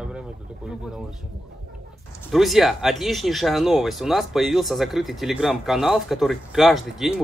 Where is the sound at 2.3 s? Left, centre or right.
Centre.